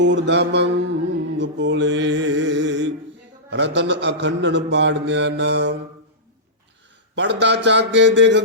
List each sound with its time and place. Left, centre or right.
0.0 s speech: right
1.4 s music: right
3.5 s speech: right
7.2 s speech: right